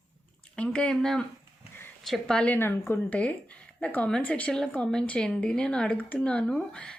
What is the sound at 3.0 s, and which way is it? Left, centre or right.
A woman's voice, centre.